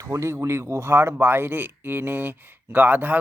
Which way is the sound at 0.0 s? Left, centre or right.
Right.